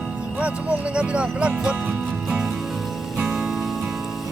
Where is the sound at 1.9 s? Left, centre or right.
Right.